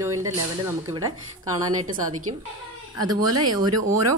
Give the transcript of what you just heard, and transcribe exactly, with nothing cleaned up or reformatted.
ഓയിലിന്റെ level നമുക്കിവിടെ കാണാനായിട്ട് സാധിക്കും. അതുപോലെ ഒരു ഓരോ.